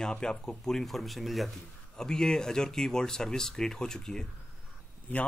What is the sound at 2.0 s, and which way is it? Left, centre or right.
Speech, centre.